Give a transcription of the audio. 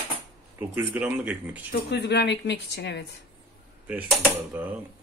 900 gramlık ekmek için. 900 gram ekmek için, evet. 5 su bardağı.